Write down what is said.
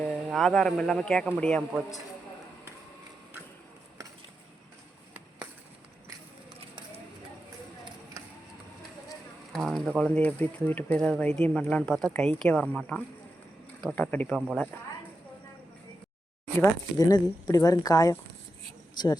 ஆதாரம் இல்லாமல் கேட்க முடியாமல் போச்சு. இந்த குழந்தைய எப்படி தூக்கிட்டு போய் ஏதாவது வைத்தியம் பண்ணலான்னு பார்த்தா கைக்கே வரமாட்டான், தொட்டா கடிப்பான் போல். இவா இது என்னது இப்படி வரும் காயம்? சரி.